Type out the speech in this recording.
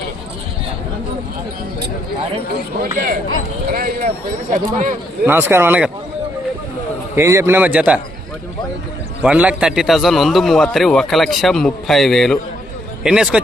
నమస్కారం అన్నగారు, ఏం చెప్పినామా జత? 1,30,000, 1 30, 1,30,000. ఎన్ని వేసుకో?